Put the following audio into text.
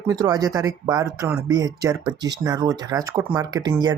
મિત્રો, આજે તારીખ 12/3/2025ના રોજ રાજકોટ માર્કેટિંગ યાર્ડ.